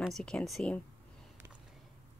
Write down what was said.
As you can see.